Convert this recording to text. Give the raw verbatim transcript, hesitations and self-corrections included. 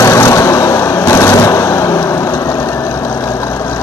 (no speech)